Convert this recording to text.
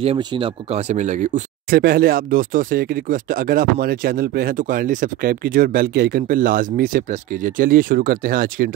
ये मशीन आपको कहाँ से मिलेगी। उससे पहले आप दोस्तों से एक रिक्वेस्ट, अगर आप हमारे चैनल पर हैं तो काइंडली सब्सक्राइब कीजिए और बेल के आइकन पर लाजमी से प्रेस कीजिए। चलिए शुरू करते हैं आज की।